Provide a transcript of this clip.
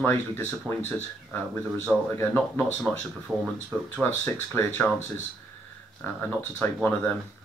Majorly disappointed with the result. Again, not so much the performance, but to have six clear chances and not to take one of them.